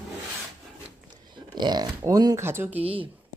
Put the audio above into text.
예, 온 가족이.